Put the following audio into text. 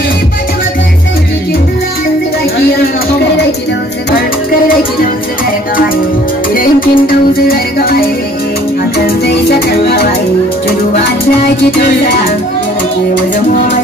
Fatima kan san cikin zuga. Kar da ki ɗau zugar, kar da ki ɗau zugar ƙawaye. Idan kin ɗau zugar ƙawaye, hakan zai saka hawaye. Ki duba Allah ki tausaya, ke mu zamo.